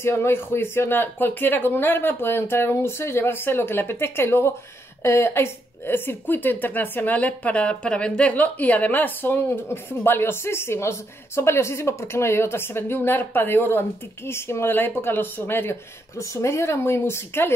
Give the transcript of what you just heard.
No hay juicio, nada. Cualquiera con un arma puede entrar a un museo y llevarse lo que le apetezca y luego hay circuitos internacionales para venderlo y además son valiosísimos porque no hay otra. Se vendió un arpa de oro antiquísimo de la época de los sumerios, pero los sumerios eran muy musicales.